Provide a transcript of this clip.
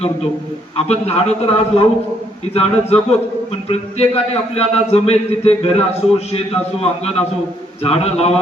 करतो. आपण झाडं तर आज लावूच, ही झाडं जगोच, पण प्रत्येकाने आपल्याला जमेल तिथे घर असो, शेत असो, अंगण असो, झाडं लावा.